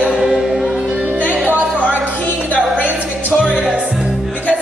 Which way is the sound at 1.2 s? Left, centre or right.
Left.